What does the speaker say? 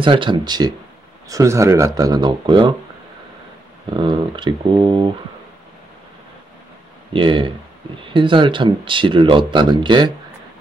흰살 참치 순살을 갖다가 넣었고요. 그리고 예, 흰살 참치를 넣었다는 게.